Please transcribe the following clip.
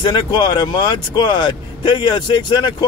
1/4, Mod Squad. Take you 6 1/4.